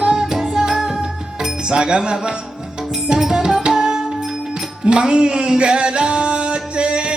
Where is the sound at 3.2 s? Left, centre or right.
Centre.